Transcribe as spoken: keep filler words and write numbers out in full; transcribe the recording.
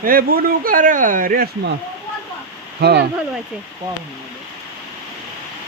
हे बोलू का रे रेशमा? हा. बोलवायचे. पाहुणे.